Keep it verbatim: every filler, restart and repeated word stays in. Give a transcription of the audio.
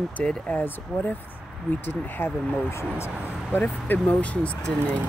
As what if we didn't have emotions? What if emotions didn't